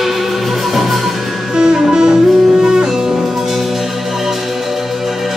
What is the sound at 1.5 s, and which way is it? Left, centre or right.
Music, right.